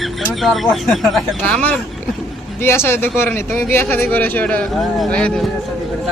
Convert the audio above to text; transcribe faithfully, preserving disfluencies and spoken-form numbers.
তুমি তো আর বলছো না। না, আমার বিয়া শাদী তো করেনি, তুমি বিয়া শাদী করেছো, ওটা রেখে দেবে। বিয়ে শাদী করে।